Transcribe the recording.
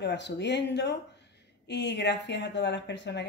Que va subiendo y gracias a todas las personas.